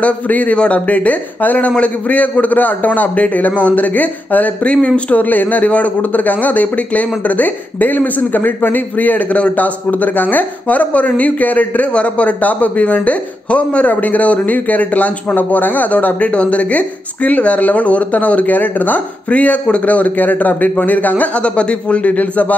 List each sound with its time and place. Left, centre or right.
0.0 s speech: left
4.6 s speech: left
5.1 s speech: left
21.4 s speech: left